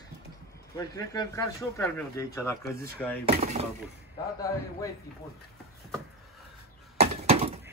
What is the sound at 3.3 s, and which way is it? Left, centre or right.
Speech, right.